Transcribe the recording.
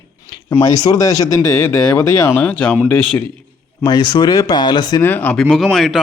മൈസൂർ ദേശത്തിന്റെ ദേവതയാണ് ചാമുണ്ഡേശ്വരി. മൈസൂർ പാലസിന് അഭിമുഖമായിട്ടാണ്.